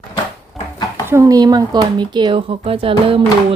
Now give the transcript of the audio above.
ช่วงนี้มังกรมิเกลเขาก็จะเริ่มรู้